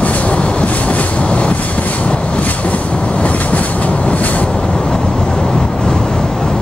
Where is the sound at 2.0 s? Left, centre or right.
Left.